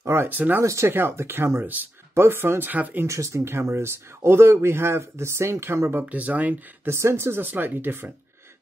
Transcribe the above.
All right, so now let's check out the cameras. Both phones have interesting cameras. Although we have the same camera bump design, the sensors are slightly different.